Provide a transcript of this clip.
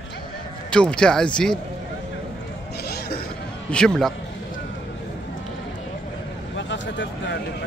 التوب تاع زين جملة. باقا.